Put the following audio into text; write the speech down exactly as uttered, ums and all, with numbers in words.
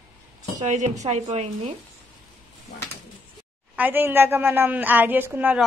So ఇది mix అయిపోయింది. అయితే ఇందాక మనం యాడ్ చేసుకున్న.